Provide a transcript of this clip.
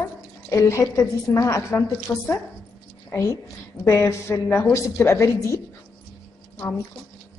الحتة دي اسمها atlantic fossa اهي. في ال horse بتبقى very deep، عميقة.